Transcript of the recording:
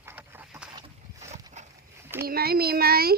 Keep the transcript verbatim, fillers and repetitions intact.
มีไหมมีไหม